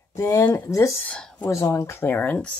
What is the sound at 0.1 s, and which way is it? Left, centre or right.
Speech, left.